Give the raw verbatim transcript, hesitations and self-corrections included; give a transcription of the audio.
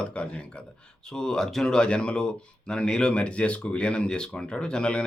కిరాతకార్జునం కథ. సో అర్జునుడు ఆ జన్మలో నన్ను నీలో మెర్జ్ చేసుకో, విలీనం చేసుకో అంటాడు. జనరల్గా.